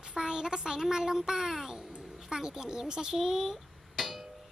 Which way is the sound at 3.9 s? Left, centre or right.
Centre.